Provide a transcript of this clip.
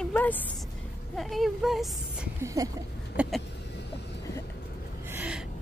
Bus! Ay, bus!